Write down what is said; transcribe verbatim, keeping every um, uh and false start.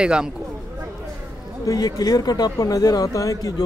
हमको। तो ये क्लियर कट आपको नज़र आता है कि जो।